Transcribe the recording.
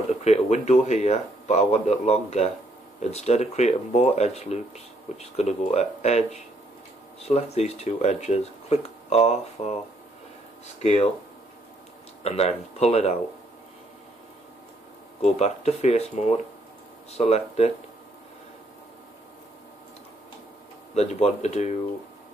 To create a window here, but I want it longer. Instead of creating more edge loops, we're just going to go to edge, select these two edges, click R for scale, and then pull it out. Go back to face mode, select it, then you want to do